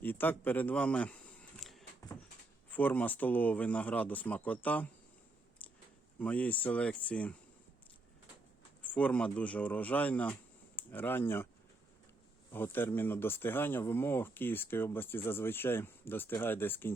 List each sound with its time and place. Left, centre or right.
0.0 s speech: centre
6.1 s speech: centre
8.8 s speech: centre
12.5 s speech: centre